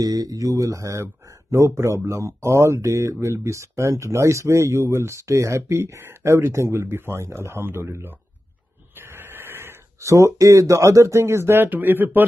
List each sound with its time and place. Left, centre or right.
0.0 s speech: right
1.0 s speech: right
5.9 s speech: right
8.9 s a sound: right
9.9 s speech: right